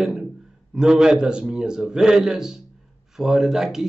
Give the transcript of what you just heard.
Não é das minhas ovelhas, fora daqui.